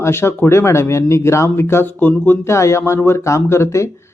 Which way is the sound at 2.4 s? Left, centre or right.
Left.